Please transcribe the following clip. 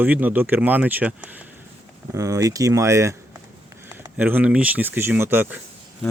Відповідно до керманича, який має ергономічні, скажімо так,